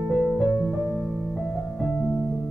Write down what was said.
(no speech)